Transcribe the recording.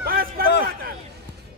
Пас ворота!